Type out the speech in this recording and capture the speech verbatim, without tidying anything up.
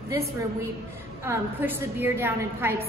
This room, we um, push the beer down in pipes.